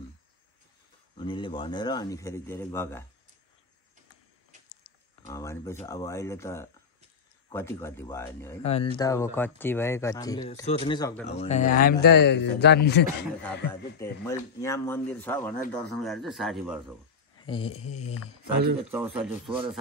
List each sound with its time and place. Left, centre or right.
1.1 s speech: centre
5.2 s speech: centre; by 13.0 s left
13.9 s speech: centre
17.5 s speech: centre
18.9 s speech: centre